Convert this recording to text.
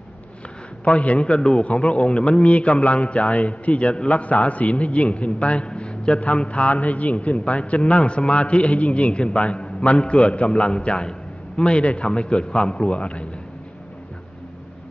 พอเห็นกระดูกของพระองค์เนี่ยมันมีกำลังใจที่จะรักษาศีลให้ยิ่งขึ้นไปจะทำทานให้ยิ่งขึ้นไปจะนั่งสมาธิให้ยิ่งยิ่งขึ้นไปมันเกิดกำลังใจไม่ได้ทำให้เกิดความกลัวอะไรเลย